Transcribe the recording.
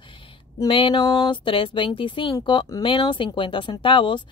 Menos 3.25, menos 50 centavos.